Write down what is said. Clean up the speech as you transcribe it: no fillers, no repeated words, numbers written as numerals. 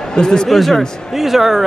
Those dispersions. These are